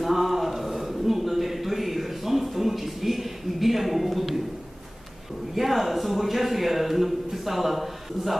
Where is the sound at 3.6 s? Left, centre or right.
Centre.